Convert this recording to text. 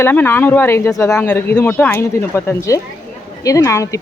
எல்லாமே 400 ரூவா ரேஞ்சஸில் தாங்க இருக்குது. இது மட்டும் 535, இது 400.